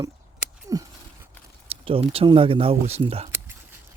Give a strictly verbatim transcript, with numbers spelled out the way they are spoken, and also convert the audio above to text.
엄청나게 나오고 있습니다.